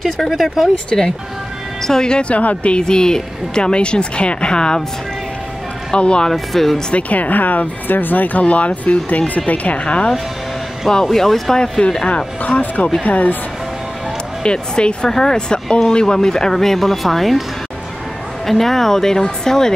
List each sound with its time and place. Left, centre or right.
0.3 s speech: centre
0.9 s speech: centre
2.0 s speech: left
2.8 s speech: centre
5.9 s speech: left
6.3 s speech: centre
6.9 s speech: left
10.9 s speech: centre
11.5 s speech: centre
12.4 s speech: left
14.4 s speech: left; by 17.4 s centre
18.5 s speech: centre